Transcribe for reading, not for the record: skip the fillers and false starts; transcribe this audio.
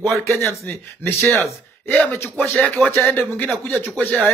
Kenyans ni shares. Yeye amechukua share yake, wacha aende, mwingine akuja achukue share.